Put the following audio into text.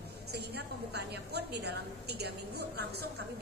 Sehingga pembukaannya pun di dalam 3 minggu langsung kami.